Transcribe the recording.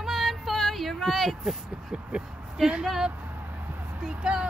On for your rights. Stand up, speak up.